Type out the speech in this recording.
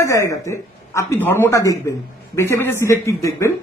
জায়গাতে আপনি ধর্মটা দেখবেন, বেছে বেছে সিলেক্টিভ দেখবেন।